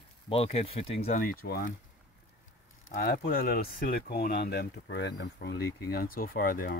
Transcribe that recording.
Bulkhead fittings on each one. And I put a little silicone on them to prevent them from leaking, and so far they